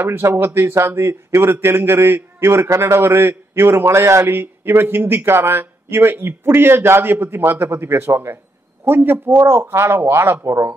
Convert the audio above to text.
தமிழ் சமூகத்தை சார்ந்து இவர் தெலுங்கரு, இவர் கன்னடவர், இவர் மலையாளி, இவன் ஹிந்திக்காரன், இவன் இப்படியே ஜாதியை பத்தி மதத்தை பத்தி பேசுவாங்க. கொஞ்சம் போற காலம் வாழ போறோம்.